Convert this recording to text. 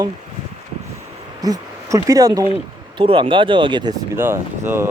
불필요한 돌을 안 가져가게 됐습니다. 그래서.